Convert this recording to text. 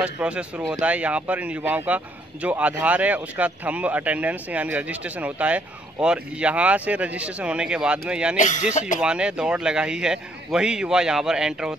First process शुरू होता है। यहाँ पर इन युवाओं का जो आधार है उसका थंब अटेंडेंस यानी रजिस्ट्रेशन होता है और यहाँ से रजिस्ट्रेशन होने के बाद में यानी जिस युवा ने दौड़ लगाई है वही युवा यहाँ पर एंटर होता।